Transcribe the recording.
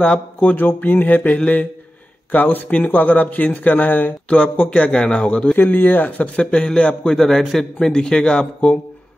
आपको जो पिन है पहले का, उस पिन को अगर आप चेंज करना है तो आपको क्या करना होगा। तो इसके लिए सबसे पहले आपको इधर राइट साइड में दिखेगा आपको।